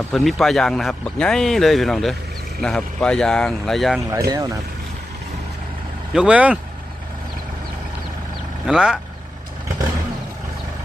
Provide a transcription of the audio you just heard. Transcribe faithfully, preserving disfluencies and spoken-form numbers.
เพิ่นมีปลายางนะครับ บักใหญ่เลยพี่น้องเด้อนะครับปลายางหลายยางหลายแนวนะครับ ยกเบิ้ง นั่นละ